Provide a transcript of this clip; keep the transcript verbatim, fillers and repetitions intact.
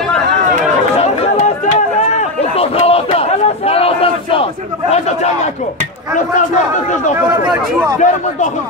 استاد خلاصه خلاصه استاد. هیچ چنگ نکن. دست دستش داخل کن. گرم داخل.